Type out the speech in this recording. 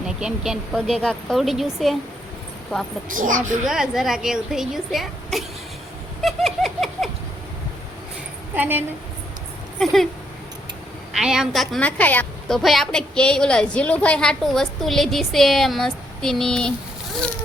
ને કેમ કે એને પગે કાંક કવડી ગયું છે, તો આપણે મોઢું જરાક એવું થઈ ગયું છે. અને અહીંયા આમ કાંક નખાય. તો ભાઈ, આપણે કે ઓલા જીલુભાઈ હાટું વસ્તુ લીધી છે મસ્તીની.